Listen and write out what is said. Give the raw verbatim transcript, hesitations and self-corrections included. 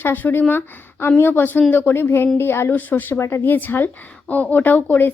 শাশুড়ি মা আমিও পছন্দ করি ভেন্ডি আলু সর্ষে বাটা দিয়ে ঝাল, ও ওটাও করে।